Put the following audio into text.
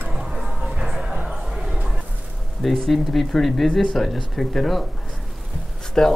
They seem to be pretty busy, so I just picked it up. Stella.